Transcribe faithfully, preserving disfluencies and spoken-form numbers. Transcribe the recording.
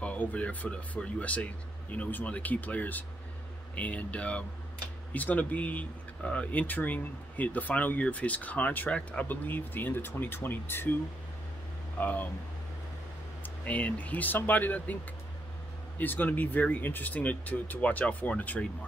Uh, over there for the for U S A. You know, he's one of the key players, and um, he's gonna be uh, entering his, the final year of his contract, I believe, the end of twenty twenty-two. Um, and he's somebody that I think is gonna be very interesting to, to, to watch out for in the trade market.